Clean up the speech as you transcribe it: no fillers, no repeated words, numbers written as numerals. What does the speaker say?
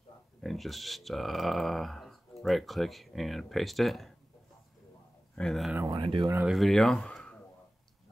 And just right click and paste it. And then I want to do another video.